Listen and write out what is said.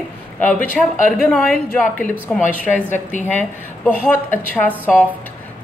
Which have argan oil, जो आपके lips को मॉइस्चराइज रखती हैं, बहुत अच्छा सॉफ्ट।